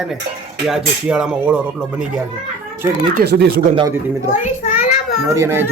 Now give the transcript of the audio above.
ને એ આજે શિયાળામાં ઓળો રોટલો બની ગયા છે. છેક નીચે સુધી સુગંધ આવતી હતી મિત્રો. મોરીને.